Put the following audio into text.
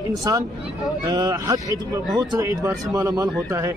इंसान बहुत सारे एतबार से मालामाल होता है।